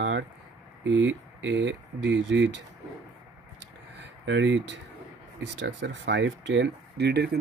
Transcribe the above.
READ, read, read. Structure 5, 10। রিডের কিন্তু।